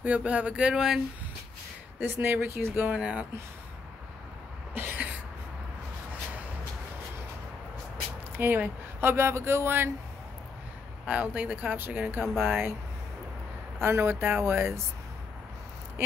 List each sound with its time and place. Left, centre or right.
0.0 s a sound: centre
2.0 s speech: right
3.0 s a sound: centre
4.7 s cough: right
8.4 s speech: right
11.1 s speech: centre
13.7 s speech: right